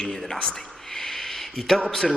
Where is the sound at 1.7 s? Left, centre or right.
Centre.